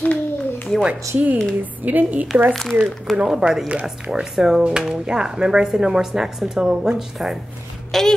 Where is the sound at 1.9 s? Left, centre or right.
Right.